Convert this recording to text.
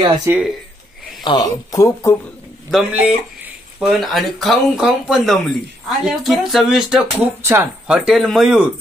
असे खूप खूप दमली पण आणि खाऊन खाऊन पण दमली. इतकी चविष्ट, खूप छान हॉटेल मयूर.